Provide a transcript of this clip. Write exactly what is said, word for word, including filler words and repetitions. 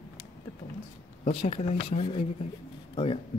De pont. Wat zeggen deze? Even kijken. Oh ja.